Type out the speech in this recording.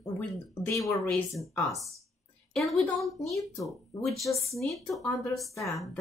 they were raising us. And we don't need to. We just need to understand.